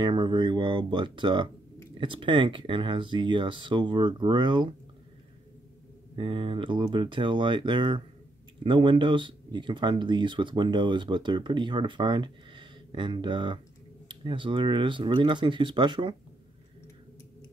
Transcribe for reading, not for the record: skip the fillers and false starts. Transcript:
Camera very well, but it's pink and has the silver grill and a little bit of tail light there. No windows. You can find these with windows, but they're pretty hard to find. And yeah, so there it is. Really nothing too special.